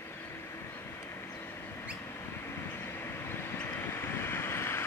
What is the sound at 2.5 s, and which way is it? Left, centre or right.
Vehicle, left.